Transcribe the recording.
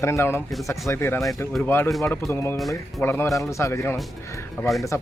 ഉണ്ടാവണം. ഇത് സക്സസ് ആയി തീരാനായിട്ട് ഒരുപാട് ഒരുപാട് പുതുമുഖങ്ങൾ വളർന്നു വരാനുള്ള സാഹചര്യമാണ്. അപ്പോൾ അതിന്റെ.